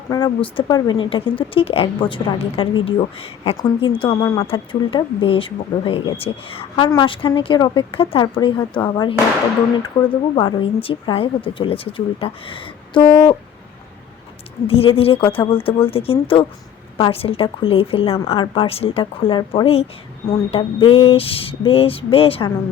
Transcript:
আপনারা বুঝতে পারবেন এটা কিন্তু ঠিক এক বছর আগেকার ভিডিও। এখন কিন্তু আমার মাথার চুলটা বেশ বড় হয়ে গেছে। আর মাসখানেকের অপেক্ষা, তারপরেই হয়তো আবার হেয়ারটা ডোনেট করে দেবো। 12 ইঞ্চি প্রায় হতে চলেছে চুলটা। তো ধীরে ধীরে কথা বলতে বলতে কিন্তু পার্সেলটা খুলেই ফেললাম। আর পার্সেলটা খোলার পরেই মনটা বেশ বেশ বেশ আনন্দ।